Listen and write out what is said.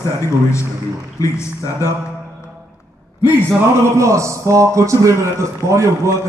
Standing ovation, everyone. Please stand up. Please, a round of applause for Kochu Preman and the body of work.